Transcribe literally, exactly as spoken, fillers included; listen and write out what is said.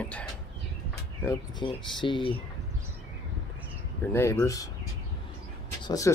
Nope, you can't see your neighbors. So let's just